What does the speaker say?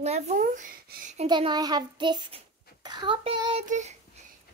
Level, and then I have this cupboard.